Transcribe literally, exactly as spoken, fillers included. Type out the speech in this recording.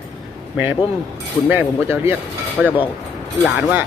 แม่ผมคุณแม่ผมก็จะเรียกก็จะบอกหลานว่า